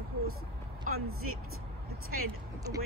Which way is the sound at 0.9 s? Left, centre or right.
Right.